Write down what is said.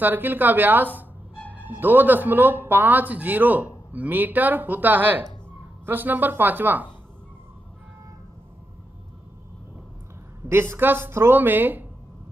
Circle का व्यास 2.50 metre होता है। प्रश्न नंबर पांचवा, डिस्कस थ्रो में।